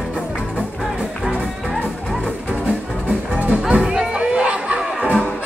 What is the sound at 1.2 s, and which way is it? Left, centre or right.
Music, centre.